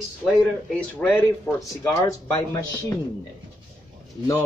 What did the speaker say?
Later, it's ready for cigars by machine. No.